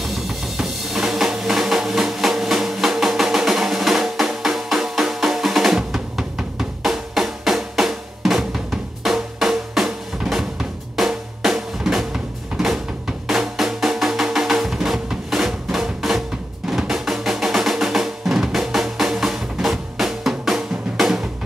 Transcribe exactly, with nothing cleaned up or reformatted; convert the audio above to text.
(no speech)